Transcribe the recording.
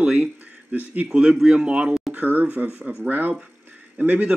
This equilibrium model curve of Raup, and maybe the